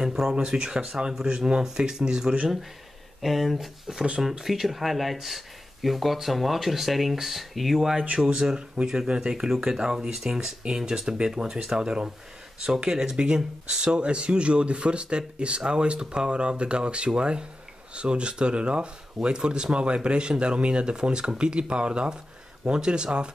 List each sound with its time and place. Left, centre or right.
0.0 s a sound: centre
0.4 s speech: right
3.2 s speech: centre
8.2 s speech: right
11.1 s speech: right
13.9 s speech: right